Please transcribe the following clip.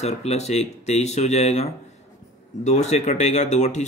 और प्लस 1 23 हो जाएगा, 2 से कटेगा 2 अठी।